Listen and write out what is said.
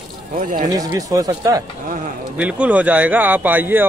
हो जाएगा। 19-20 हो सकता है? हाँ, बिल्कुल हो जाएगा, आप आइए।